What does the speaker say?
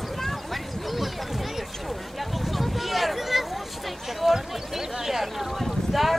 Первый русский черный берет.